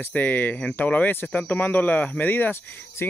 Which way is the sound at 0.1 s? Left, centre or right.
Left.